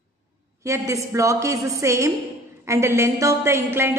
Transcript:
Here this block is the same and the length of the inclined